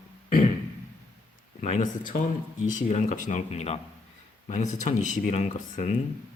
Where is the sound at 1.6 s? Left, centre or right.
Left.